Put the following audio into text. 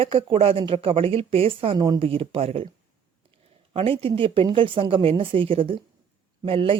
இழக்கக்கூடாதென்ற கவலையில் பேசா நோன்பு இருப்பார்கள். அனைத்திந்திய பெண்கள் சங்கம் என்ன செய்கிறது? மெல்ல.